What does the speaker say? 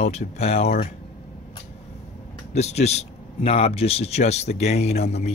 Relative power. This just knob just adjusts the gain on the